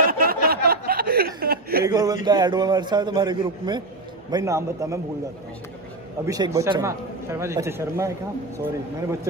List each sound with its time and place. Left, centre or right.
0.0 s chuckle: right
1.9 s speech: centre
6.2 s speech: centre